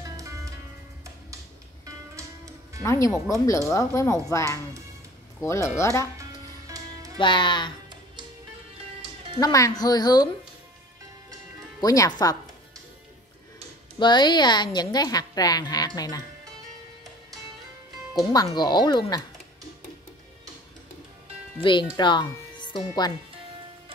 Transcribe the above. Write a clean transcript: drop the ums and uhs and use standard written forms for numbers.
Nó như một đốm lửa với màu vàng của lửa đó. Và nó mang hơi hướng của nhà Phật với những cái hạt tràng hạt này nè, cũng bằng gỗ luôn nè, viền tròn xung quanh.